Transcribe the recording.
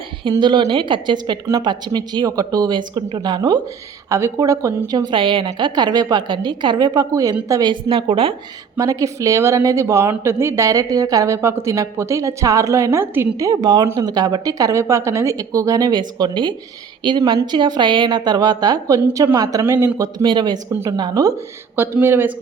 ఇందులోనే కట్ చేసి పెట్టుకున్న పచ్చిమిర్చి ఒక 2 వేసుకుంటున్నాను. అవి కూడా కొంచెం ఫ్రై అయినాక కరివేపాకు అండి. కరివేపాకు ఎంత వేసినా కూడా మనకి ఫ్లేవర్ అనేది బాగుంటుంది. డైరెక్ట్గా కరివేపాకు తినకపోతే ఇలా చారులో అయినా తింటే బాగుంటుంది కాబట్టి కరివేపాకు అనేది ఎక్కువగానే వేసుకోండి. ఇది మంచిగా ఫ్రై అయిన తర్వాత కొంచెం మాత్రమే నేను కొత్తిమీర వేసుకుంటున్నాను. కొత్తిమీర.